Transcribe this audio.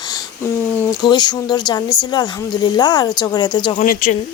খুবই সুন্দর জার্নি ছিল আলহামদুলিল্লাহ। আর চকরিয়াতে যখন ট্রেন।